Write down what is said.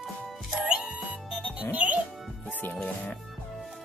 มีเสียงเลยนะฮะ